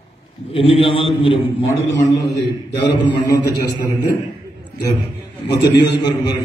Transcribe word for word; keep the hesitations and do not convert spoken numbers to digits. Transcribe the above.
ఎన్ని గ్రామాలకు మీరు మోడల్ మండలం, అది దేవరాపల్లి మండలం అంతా చేస్తారంటే మొత్తం నియోజకవర్గ.